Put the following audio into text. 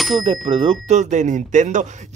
De productos de Nintendo.